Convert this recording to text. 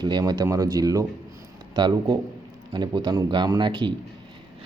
એટલે એમાં તમારો જિલ્લો, તાલુકો અને પોતાનું ગામ નાખી.